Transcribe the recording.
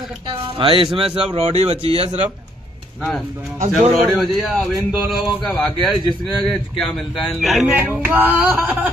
भाई इसमें सब रोडी बची है, सिर्फ सब रोडी बची है। अब इन दो लोगों का भाग्य है जिसने क्या मिलता है इन लोगों को।